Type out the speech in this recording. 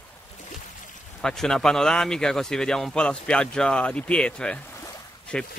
Faccio una panoramica così vediamo un po' la spiaggia di pietre. C'è